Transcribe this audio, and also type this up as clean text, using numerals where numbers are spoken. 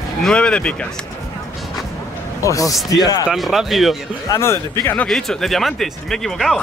9 de picas. Hostia, tan rápido. Ah, no, de picas no, que he dicho, de diamantes, me he equivocado.